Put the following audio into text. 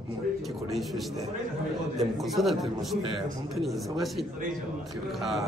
もう結構練習して、でも子育てもして本当に忙しいっていうか。